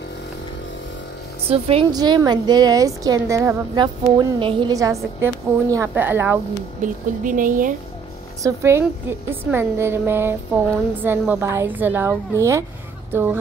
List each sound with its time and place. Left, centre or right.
1.5 s a woman's voice: right
6.8 s speech: right
8.4 s a woman's voice: centre